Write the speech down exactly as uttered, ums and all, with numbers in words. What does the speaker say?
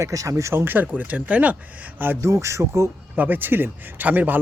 একটা স্বামীর সংসার করেছেন, তাই না? আর দুঃখ সুখভাবে ছিলেন, স্বামীর ভালো।